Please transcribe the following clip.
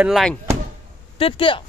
Lành, tiết kiệm.